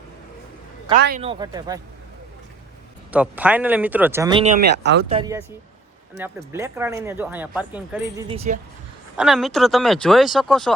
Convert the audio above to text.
કાંઈ ન ઘટે ભાઈ. તો ફાઇનલી મિત્રો, જમીને અમે આવતા રહ્યા છીએ અને આપણે બ્લેક રાણીને જો અહીંયા પાર્કિંગ કરી દીધી છે. અને મિત્રો, તમે જોઈ શકો છો.